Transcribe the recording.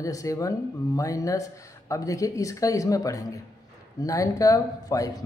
7 minus, अब देखिए इसका इसमें पढ़ेंगे 9 का 5।